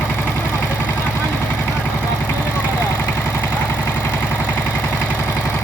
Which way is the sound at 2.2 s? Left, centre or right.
Left.